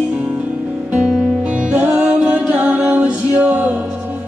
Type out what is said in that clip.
The Madonna was yours.